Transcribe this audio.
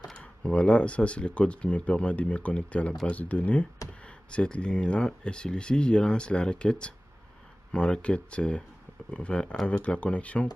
Voilà, ça c'est le code qui me permet de me connecter à la base de données. Cette ligne-là et celui-ci, je lance la requête. Ma requête avec la connexion.